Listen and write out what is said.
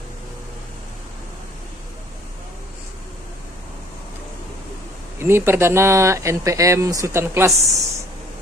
Ini perdana NPM Sultan Kelas.